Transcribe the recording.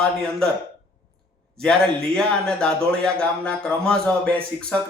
ની અંદર જ્યારે લિયા અને દાધોળિયા ગામના ક્રમશઃ બે શિક્ષક